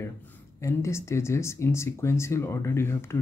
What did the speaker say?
And these stages in sequential order you have to